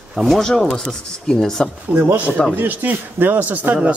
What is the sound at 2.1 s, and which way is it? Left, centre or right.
Speech, right.